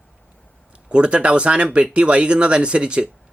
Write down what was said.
കൊടുത്തിട്ട് അവസാനം പെട്ടി വൈകുന്നതനുസരിച്ച്